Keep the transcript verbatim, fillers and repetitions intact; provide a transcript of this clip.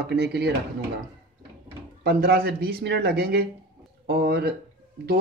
पकने के लिए रख दूँगा। पंद्रह से बीस मिनट लगेंगे और दो।